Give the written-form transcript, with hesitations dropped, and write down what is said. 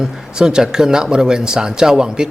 ซึ่งจัดขึ้นณบริเวณศาลเจ้าวังพิ